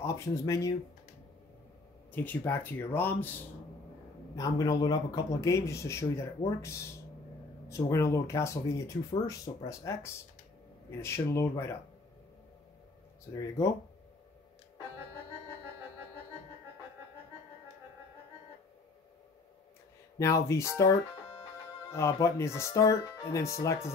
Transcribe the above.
Options menu takes you back to your ROMs. Now I'm going to load up a couple of games just to show you that it works. So we're going to load Castlevania 2 first, so press X, and it should load right up. So there you go. Now the start button is the start, and then select is